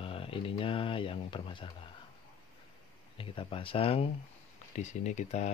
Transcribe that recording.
Ininya yang bermasalah. Ini kita pasang, di sini kita